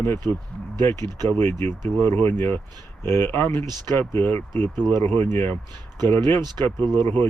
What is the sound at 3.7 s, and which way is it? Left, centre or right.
Speech, right.